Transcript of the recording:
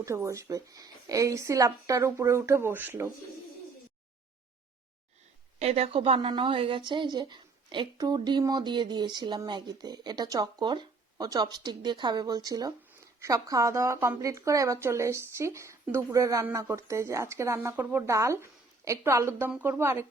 উঠে বসবে, এই সিলাপটার উপরে উঠে বসলো। এই দেখো বানানো হয়ে গেছে। এই যে একটু ডিমও দিয়ে দিয়েছিলাম ম্যাগিতে। এটা চক্কর, ও চপস্টিক দিয়ে খাবে বলছিল। সব খাওয়া দাওয়া কমপ্লিট করে এবার চলে এসেছি দুপুরে রান্না করতে। যে আজকে রান্না করব ডাল, একটু আলুর দম করব আর।